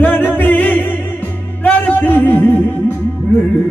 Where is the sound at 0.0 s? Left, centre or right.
Left.